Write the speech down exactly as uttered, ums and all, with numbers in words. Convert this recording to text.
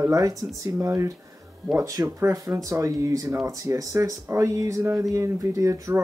Latency mode. What's your preference? Are you using R T S S? Are you using only NVIDIA Drive?